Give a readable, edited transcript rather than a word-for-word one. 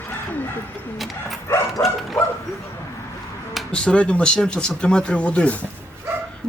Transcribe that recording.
В середньому на 70 см води.